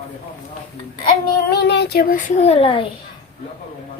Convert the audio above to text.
อันนี้ไม่แน่ใจว่าชื่ออะไร